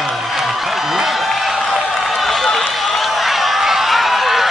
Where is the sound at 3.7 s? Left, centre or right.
Centre.